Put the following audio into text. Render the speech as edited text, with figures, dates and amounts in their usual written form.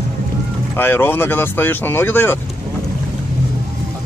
А и ровно когда стоишь, на ноги дает?